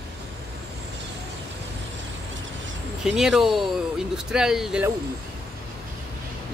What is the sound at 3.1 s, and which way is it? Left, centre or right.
Speech, centre.